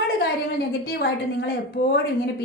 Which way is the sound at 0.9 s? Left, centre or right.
Left.